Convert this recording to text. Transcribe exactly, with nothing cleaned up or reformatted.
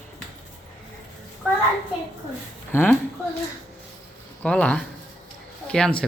হ্যাঁ, কলা কে আনছে?